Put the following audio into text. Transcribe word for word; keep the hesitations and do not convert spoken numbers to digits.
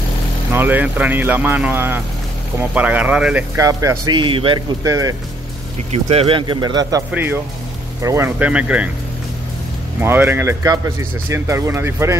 No le entra ni la mano a, como para agarrar el escape así y ver que ustedes, y que ustedes vean que en verdad está frío. Pero bueno, ustedes me creen. Vamos a ver en el escape si se siente alguna diferencia.